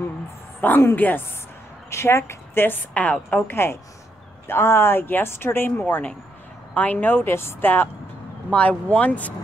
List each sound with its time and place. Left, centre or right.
0.6 s speech: left
1.9 s speech: left
2.9 s a woman's voice: left
3.3 s speech: left
8.5 s a woman's voice: left